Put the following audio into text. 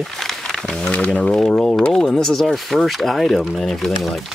We're going to roll, roll, roll, and this is our first item. And if you're thinking like,